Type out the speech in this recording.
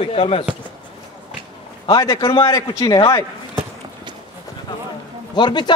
Calmează. Haide că nu mai are cu cine, hai! Vorbiți.